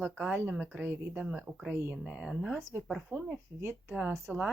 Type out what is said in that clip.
Локальними краєвидами України. Назви парфумів від села.